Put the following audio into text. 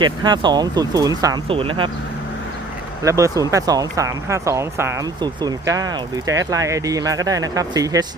7520030 นะครับ และเบอร์ 0823523009 หรือจะ add ไลน์ ID มาก็ได้นะครับ CH